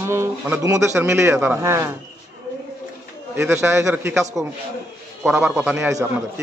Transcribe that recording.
মানে দুনো দেশের মিলিয়ে তারা? হ্যাঁ। এই দেশে এসে কি কাজ করাবার কথা নিয়ে আইছে আপনাদের? কি?